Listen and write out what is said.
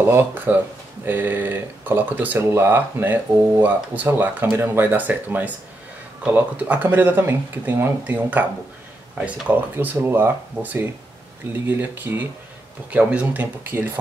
Coloca o teu celular, né? Ou o celular, a câmera não vai dar certo, mas coloca a câmera dá também, que tem um cabo. Aí você coloca aqui o celular, você liga ele aqui, porque ao mesmo tempo que ele